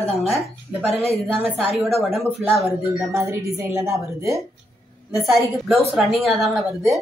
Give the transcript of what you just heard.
தாங்க. இந்த பாருங்க, இதுதாங்க சாரியோட உடம்பு ஃபுல்லாக வருது. இந்த மாதிரி டிசைனில் தான் வருது. இந்த சாரிக்கு ப்ளவுஸ் ரன்னிங்காக தாங்க வருது.